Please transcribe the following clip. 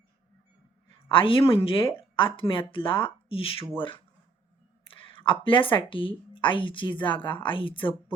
आई म्हणजे आत्म्यातला ईश्वर. आपल्यासाठी आईची जागा, आईचं.